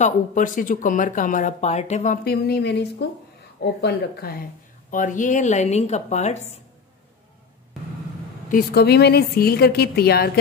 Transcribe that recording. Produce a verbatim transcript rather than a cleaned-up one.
ऊपर से जो कमर का हमारा पार्ट है वहां पे हमने मैंने इसको ओपन रखा है और ये है लाइनिंग का पार्ट्स। तो इसको भी मैंने सील करके तैयार कर।